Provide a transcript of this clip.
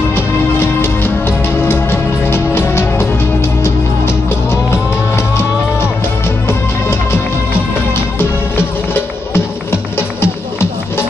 (no speech)